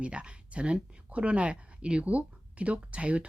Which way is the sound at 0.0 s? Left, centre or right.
Right.